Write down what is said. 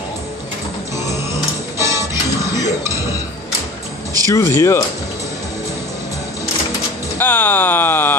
Shoot here. Shoot here. Ah.